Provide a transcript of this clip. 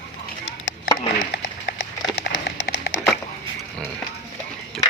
จุด